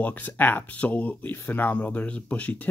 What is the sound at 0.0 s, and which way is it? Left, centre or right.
Speech, left.